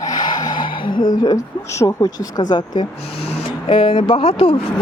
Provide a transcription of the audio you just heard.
Ну, що хочу сказати. Багато.